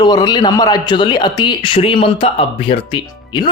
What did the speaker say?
ನಮ್ಮ ರಾಜ್ಯದಲ್ಲಿ ಅತಿ ಶ್ರೀಮಂತ ಅಭ್ಯರ್ಥಿ. ಇನ್ನು.